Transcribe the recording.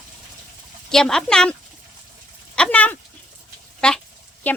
เกียมอาบน้ำ อาบน้ำ ไป เกียม